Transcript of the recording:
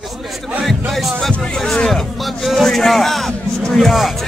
It's the big bass weapon, motherfucker. Street hop. Street hop.